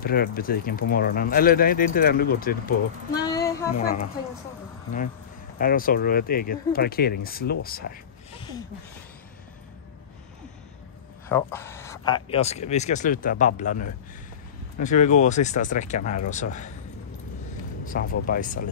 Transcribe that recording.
Brödbutiken på morgonen. Eller nej, det är inte den du går till på Nej, här får jag inte ta in Zorro. Nej. Här har Zorro ett eget parkeringslås här. Ja, nej, vi ska sluta babbla nu. Nu ska vi gå sista sträckan här och så han får bajsa lite.